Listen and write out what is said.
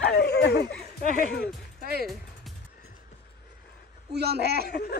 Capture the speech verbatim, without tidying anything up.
เฮ้ย กูยอมแพ้